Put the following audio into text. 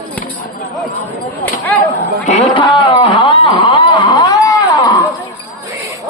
కేక, హా, హా, హా.